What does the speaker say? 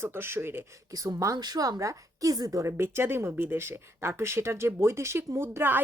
তো শরীরে কিছু মাংস আমরা কেজি দরে বেচা দিব বিদেশে, তারপর সেটার যে বৈদেশিক মুদ্রা।